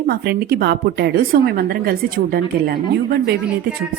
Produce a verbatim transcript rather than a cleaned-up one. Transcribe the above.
మా ఫ్రెండ్ కి బాబు పుట్టాడు. సో మేమందరం కలిసి చూడడానికి వెళ్ళాము. న్యూ బోర్న్ బేబీని అయితే.